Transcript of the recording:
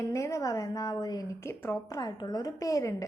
എന്ന് പറയുന്ന ആ ഒരു എനിക്ക് പ്രോപ്പറായിട്ടുള്ള ഒരു പേരുണ്ട്.